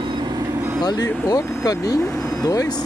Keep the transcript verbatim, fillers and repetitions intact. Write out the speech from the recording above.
Ali outro caminho, dois.